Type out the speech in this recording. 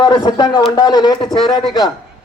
వారు సిద్ధంగా ఉండాలి, లేటు చేరాడిగా.